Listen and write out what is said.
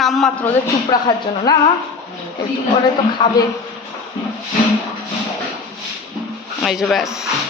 নাম মাত্র ওদের চুপ রাখার জন্য না মা, একটু পরে তো খাবে। এই যে ব্যাস।